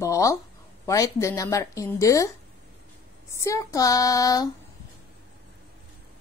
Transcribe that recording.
Ball, write the number in the circle.